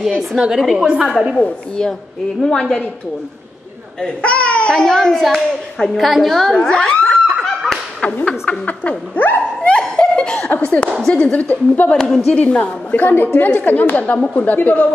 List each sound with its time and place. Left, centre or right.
0.4 s a woman's voice: centre
2.4 s a child's voice: centre
4.0 s a child's voice: centre
7.2 s snicker: centre
8.2 s speech: left
9.7 s snicker: centre
11.0 s speech: centre
11.9 s a child's voice: centre
12.9 s speech: left